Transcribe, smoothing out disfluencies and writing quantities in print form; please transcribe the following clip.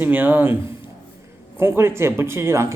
있으면 콘크리트에 묻히질 않게.